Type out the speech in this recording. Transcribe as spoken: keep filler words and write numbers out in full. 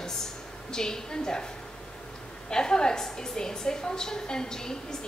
G and f. F of x is the inside function and g is the